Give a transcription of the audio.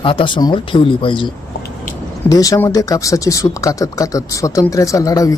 आता समोर ठेवली पाहिजे. देशामध्ये कापसाचे सूत कातत कातत स्वातंत्र्याचा लढा.